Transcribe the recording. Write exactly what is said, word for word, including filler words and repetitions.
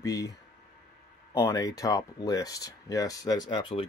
Be on a top list. Yes, that is absolutely.